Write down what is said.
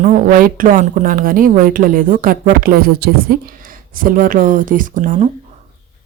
వైట్లో అనుకున్నాను కానీ వైట్లో లేదు. Cut work lace వచ్చేసి సిల్వర్లో తీసుకున్నాను.